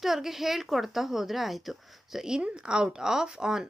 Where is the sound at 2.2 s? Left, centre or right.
Centre.